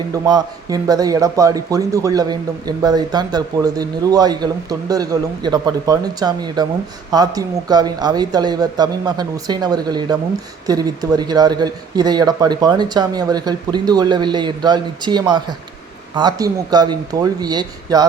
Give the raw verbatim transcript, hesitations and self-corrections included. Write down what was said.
வேண்டுமா என்பதை எடப்பாடி புரிந்து கொள்ள வேண்டும் என்பதைத்தான் தற்பொழுது நிர்வாகிகளும் தொண்டர்களும் எடப்பாடி பழனிசாமியிடமும் அதிமுகவின் அவைத்தலைவர் தமிழ்மகன் உசேன் அவர்களிடமும் தெரிவித்து வருகிறார்கள். இதை எடப்பாடி பழனிசாமி அவர்கள் புரிந்து கொள்ளவில்லை என்றால் நிச்சயமாக அதிமுகவின் தோல்வியை யார்.